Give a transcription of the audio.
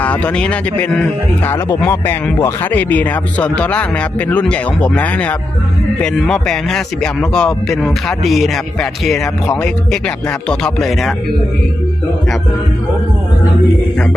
ตัวนี้น่าจะเป็นระบบหม้อแปลงบวก class AB นะครับ ส่วนตัวล่างนะครับเป็นรุ่นใหญ่ของผมนะครับ เป็นหม้อแปลง 50 แอมป์แล้วก็เป็น class D นะครับ 8K นะครับของ X Lab นะครับตัวท็อปเลยนะ ครับ